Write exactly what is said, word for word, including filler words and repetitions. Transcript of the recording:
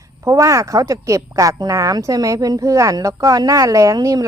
เพราะว่าเขาจะเก็บกักน้ำใช่ไหมเพื่อนๆ แล้วก็หน้าแล้งนี่